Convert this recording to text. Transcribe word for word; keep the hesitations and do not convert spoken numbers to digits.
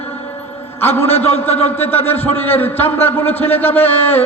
আগুনে জ্বলতে জ্বলতে তাদের শরীরের চামড়াগুলো ছেড়ে যাবে।